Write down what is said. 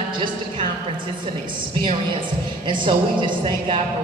Just a conference, it's an experience. And so we just thank God for